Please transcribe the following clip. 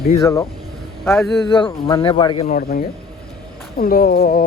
Diesel as usual ಮೊನ್ನೆ ಬಾಡಿಗೆ ನೋಡ್ದಂಗೆ ಒಂದು.